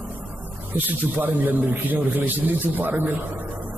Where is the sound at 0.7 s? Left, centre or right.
Right.